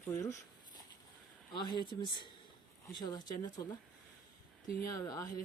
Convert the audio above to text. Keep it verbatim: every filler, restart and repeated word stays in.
Buyurur. Ahiretimiz inşallah cennet ola. Dünya ve ahiret.